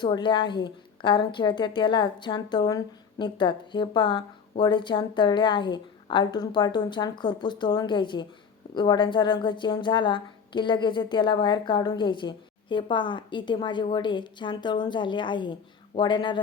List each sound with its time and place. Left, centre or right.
0.0 s a woman's voice: centre